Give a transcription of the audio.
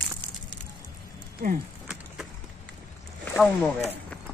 Thau mo ve.